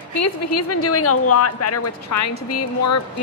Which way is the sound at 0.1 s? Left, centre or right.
Left.